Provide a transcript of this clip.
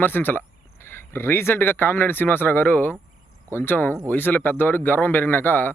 విమర్శించాల. రీసెంట్గా కామినేని శ్రీనివాసరావు గారు కొంచెం వయసులో పెద్దవాడు, గర్వం పెరిగినాక.